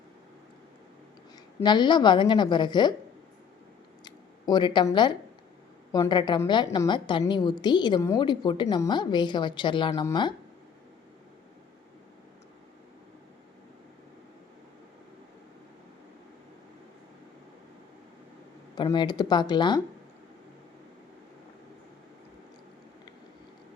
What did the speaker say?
நல்லா வதங்கின பிறகு ஒரு டம்ளர் 1.5 டம்ளர் நம்ம தண்ணி ஊற்றி இதை மூடி போட்டு நம்ம வேக வச்சிடலாம். நம்ம இப்போ நம்ம எடுத்து பார்க்கலாம்.